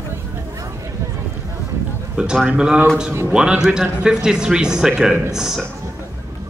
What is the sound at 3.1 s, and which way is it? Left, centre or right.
Speech, right.